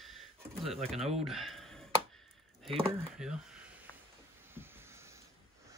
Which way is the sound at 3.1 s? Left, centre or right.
Centre.